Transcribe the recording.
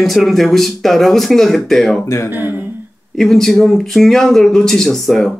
처럼 되고 싶다라고 생각했대요. 네. 이분 지금 중요한 걸 놓치셨어요.